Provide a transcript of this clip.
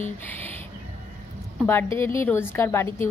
বা ডেলি রোজকার বাড়িতে।